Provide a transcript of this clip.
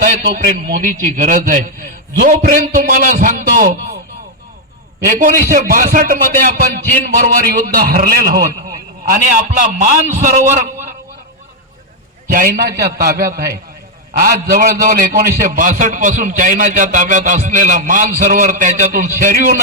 आहे तोपर्यंत मोदीची गरज आहे. जोपर्यंत तुम्हाला सांगतो, 1962 मध्ये आपण चीन बरोबर युद्ध हरलेलो आहोत आणि आपला मान सरोवर चायनाच्या ताब्यात आहे. आज जवळजवळ 1962 पासून चायनाच्या ताब्यात असलेला मान सरोवर, त्याच्यातून शरयू.